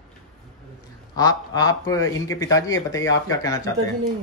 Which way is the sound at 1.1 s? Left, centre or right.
Centre.